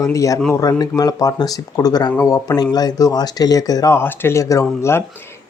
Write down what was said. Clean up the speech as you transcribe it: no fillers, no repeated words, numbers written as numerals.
வந்து 200 ரன்னுக்கு மேலே பார்ட்னர்ஷிப் கொடுக்குறாங்க ஓப்பனிங்கில். இதுவும் ஆஸ்திரேலியாவுக்கு எதிராக ஆஸ்திரேலியா கிரவுண்டில்.